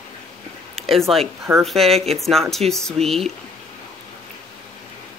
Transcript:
Is like perfect. It's not too sweet.